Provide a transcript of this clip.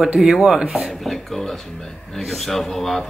What do you want? Ja, heb je lekker cola's erbij. Nee, ik heb zelf wel water.